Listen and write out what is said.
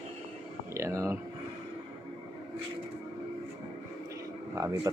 Yan o. Marami pa.